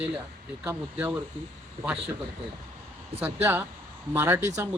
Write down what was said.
एका मुद्द्यावरती भाष्य करतोय. सध्या मराठीचा मुद्दा.